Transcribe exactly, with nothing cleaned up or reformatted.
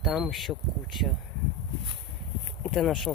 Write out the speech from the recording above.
Там еще куча. Это нашел.